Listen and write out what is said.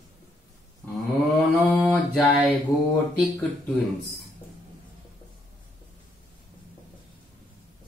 Monozygotic twins.